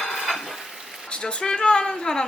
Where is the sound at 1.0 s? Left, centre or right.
Left.